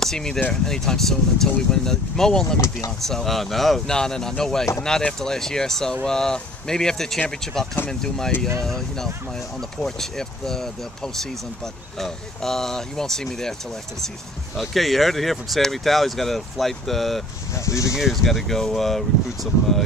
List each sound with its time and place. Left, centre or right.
0.0 s speech: centre
14.6 s speech: centre
17.6 s speech: left
17.9 s speech: centre